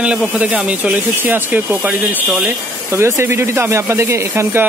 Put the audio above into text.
চ্যানেলের পক্ষ থেকে আমি চলে এসেছি আজকে কোকারিজের স্টলে। তবে এই ভিডিওটিতে আমি আপনাদেরকে এখানকার